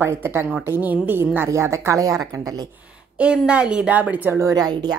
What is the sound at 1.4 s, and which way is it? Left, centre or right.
Speech, right.